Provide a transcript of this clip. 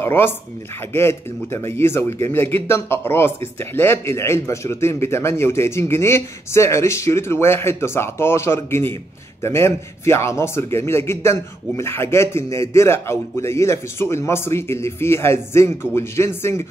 اقراص من الحاجات المتميزة والجميلة جدا، اقراص استحلاب، العلبة شريطين ب 38 جنيه، سعر الشريط الواحد 19 جنيه. تمام، في عناصر جميلة جدا ومن الحاجات النادرة أو القليلة في السوق المصري اللي فيها الزنك والجينسنج.